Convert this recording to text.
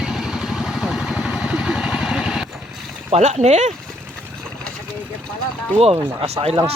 Pala ne? Wow, nakasakay lang.